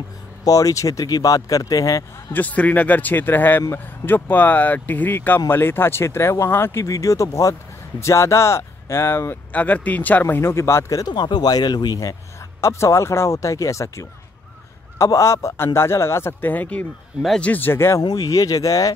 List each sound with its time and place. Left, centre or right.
0.5 s a man's voice: left
2.3 s speech: centre
9.5 s speech: centre
10.2 s speech: left
11.1 s a man's voice: left
18.0 s a man's voice: left